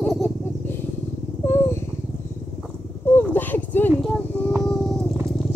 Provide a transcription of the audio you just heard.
ضحكتوني.